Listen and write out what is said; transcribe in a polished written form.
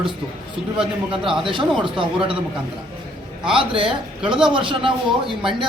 ಹೊರಡಿಸ್ತು, ಸುಗ್ರೀವಾಜ್ಞೆ ಮುಖಾಂತರ ಆದೇಶನೂ ಹೊರಡಿಸ್ತು ಆ ಹೋರಾಟದ ಮುಖಾಂತರ. ಆದರೆ ಕಳೆದ ವರ್ಷ ನಾವು ಈ ಮಂಡ್ಯ.